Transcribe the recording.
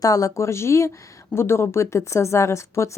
Коржі, буду робити це зараз в процесі.